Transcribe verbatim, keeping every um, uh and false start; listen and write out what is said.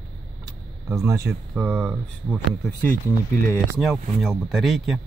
Значит, в общем-то, все эти ниппеля я снял, поменял батарейки.